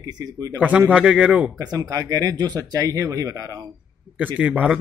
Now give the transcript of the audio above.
किसी से कोई दबाव नहीं। कसम खा के कह रहे हो? कसम खा के कह रहे हैं, जो सच्चाई है वही बता रहा हूँ। किसकी? भारत।